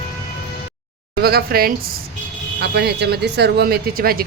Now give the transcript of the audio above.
बघा फ्रेंड्स, आपण ह्याच्यामध्ये सर्व मेथीची भाजी.